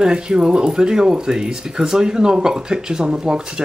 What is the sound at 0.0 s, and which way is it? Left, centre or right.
Speech, centre.